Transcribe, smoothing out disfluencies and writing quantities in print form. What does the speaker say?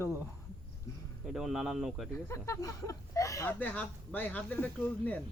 চলো। এটা ওর নানার নৌকা, ঠিক আছে? হাতে হাত ভাই, হাতে একটা ক্লোজ নেন।